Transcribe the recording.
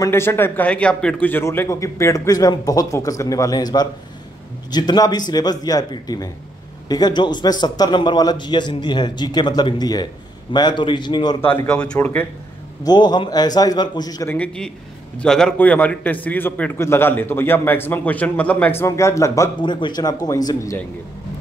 Recommendation type का है कि आप पेड क्विज जरूर लें, क्योंकि पेड क्विज में हम बहुत फोकस करने वाले हैं इस बार। जितना भी सिलेबस दिया है पीटी में, ठीक है, जो उसमें 70 नंबर वाला जीएस हिंदी है, जीके मतलब हिंदी है, मैथ और रीजनिंग और तालिका को छोड़ के, वो हम ऐसा इस बार कोशिश करेंगे कि अगर कोई हमारी टेस्ट सीरीज और पेड क्विज लगा ले तो भैया मैक्सिमम क्वेश्चन, मतलब मैक्सिमम क्या, लगभग पूरे क्वेश्चन आपको वहीं से मिल जाएंगे।